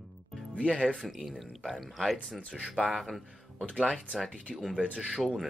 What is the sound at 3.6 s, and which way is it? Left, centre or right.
Speech, left.